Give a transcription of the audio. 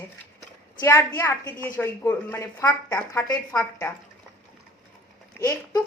Chair দিয়ে আটকে দিয়েছে ওই মানে ফাঁকটা, খাটের ফাঁকটা একটু।